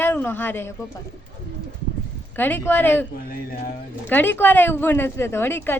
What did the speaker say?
નો હારે હે પપ્પા. ઘડીક વારે ઊભો નથી રહેતો, ઘડીક.